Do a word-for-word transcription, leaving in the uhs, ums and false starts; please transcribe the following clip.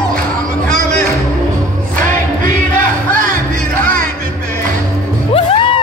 I'm a coming. Saint Peter, Hey, Peter, I ain't been bad.